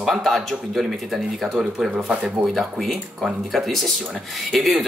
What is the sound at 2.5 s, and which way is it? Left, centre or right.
Speech, centre.